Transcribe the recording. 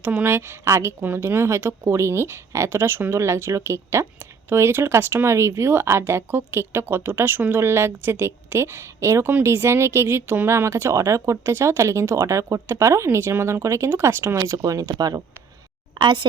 মনে হয় আগে কোনোদিনই হয়তো করিনি, এতটা সুন্দর লাগছিলো কেকটা। তো এই ছিল কাস্টমার রিভিউ। আর দেখো কেকটা কতটা সুন্দর লাগছে দেখতে। এরকম ডিজাইনের কেক যদি তোমরা আমার কাছে অর্ডার করতে চাও তাহলে কিন্তু অর্ডার করতে পারো, নিজের মতন করে কিন্তু কাস্টমাইজও করে নিতে পারো। আর।